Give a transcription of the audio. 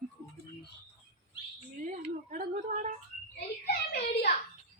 എനിക്ക് പേടിയാ.